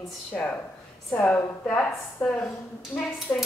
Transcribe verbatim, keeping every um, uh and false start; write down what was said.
Show. So that's the next thing.